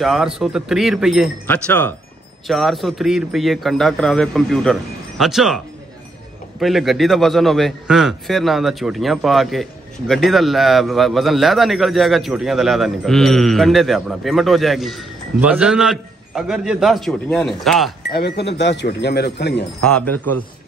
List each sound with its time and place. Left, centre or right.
0.0 s a man's voice: centre
6.6 s a man's voice: centre
18.1 s speech: left
19.8 s a man's voice: centre